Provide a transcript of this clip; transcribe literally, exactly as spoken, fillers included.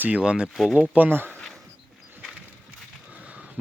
Ціла, не полопана.